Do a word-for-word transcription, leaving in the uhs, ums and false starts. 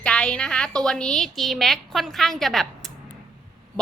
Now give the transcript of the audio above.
ใจนะคะ ตัวนี้ G-Max ค่อนข้างจะแบบ